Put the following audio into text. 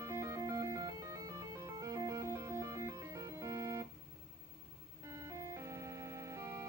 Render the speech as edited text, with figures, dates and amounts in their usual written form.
(no speech)